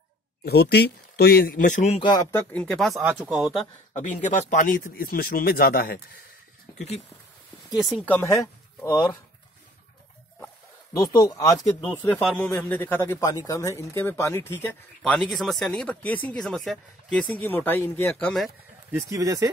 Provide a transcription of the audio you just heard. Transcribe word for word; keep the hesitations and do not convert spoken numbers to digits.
होती तो ये मशरूम का अब तक इनके पास आ चुका होता। अभी इनके पास पानी इस मशरूम में ज्यादा है क्योंकि केसिंग कम है। और दोस्तों आज के दूसरे फार्मों में हमने देखा था कि पानी कम है, इनके में पानी ठीक है, पानी की समस्या नहीं है, पर केसिंग की समस्या है। केसिंग की मोटाई इनके यहाँ कम है, जिसकी वजह से।